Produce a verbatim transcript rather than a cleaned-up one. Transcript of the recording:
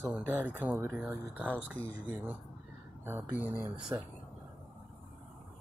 So when Daddy come over there, I'll use the house keys you gave me. And I'll be in there in a second.